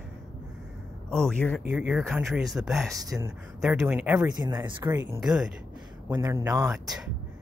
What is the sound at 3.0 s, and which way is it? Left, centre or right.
Speech, centre.